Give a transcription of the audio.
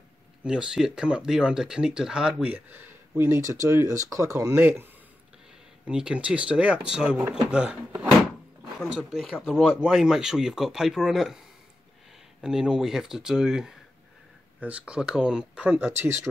And you'll see it come up there under connected hardware. What you need to do is click on that and you can test it out. So we'll put the printer back up the right way, make sure you've got paper in it, and then all we have to do is click on print a test.